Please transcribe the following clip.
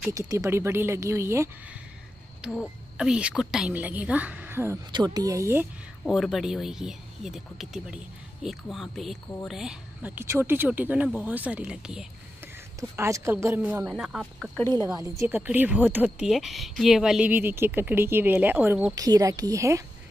कि कितनी बड़ी बड़ी लगी हुई है। तो अभी इसको टाइम लगेगा, छोटी है ये और बड़ी होएगी। ये देखो कितनी बड़ी है, एक वहाँ पे एक और है, बाकी छोटी छोटी तो ना बहुत सारी लगी है। तो आजकल गर्मियों में ना आप ककड़ी लगा लीजिए, ककड़ी बहुत होती है। ये वाली भी देखिए ककड़ी की बेल है और वो खीरा की है।